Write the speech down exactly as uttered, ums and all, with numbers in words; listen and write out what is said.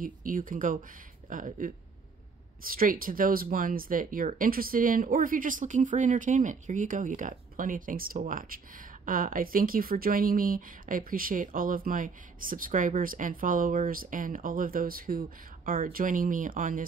You, you can go uh, straight to those ones that you're interested in, or if you're just looking for entertainment, here you go. You got plenty of things to watch. Uh, I thank you for joining me. I appreciate all of my subscribers and followers and all of those who are joining me on this.